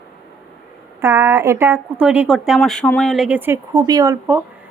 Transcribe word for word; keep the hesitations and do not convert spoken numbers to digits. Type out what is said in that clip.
তা এটা তৈরি করতে আমার সময়ও লেগেছে খুবই অল্প।